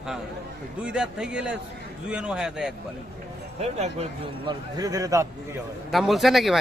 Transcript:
হ্যাঁ, দুই দাঁত থেকে গেলে জুয়েনও হয়ে যায় একবার। ধীরে ধীরে দাঁত। দাম বলছে নাকি ভাই?